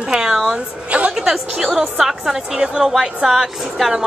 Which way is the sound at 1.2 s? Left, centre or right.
Centre.